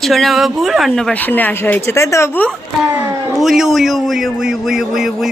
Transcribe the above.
সোনা বাবুর অন্নপ্রাশনে আসা হয়েছে, তাই তো বাবু? উলু উলু উলু উলু উলু উলু।